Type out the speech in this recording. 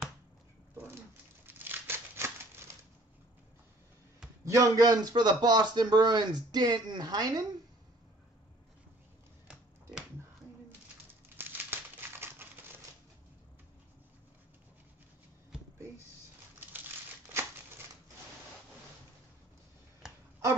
Thornton. Young Guns for the Boston Bruins, Danton Heinen. Danton Heinen. Base. A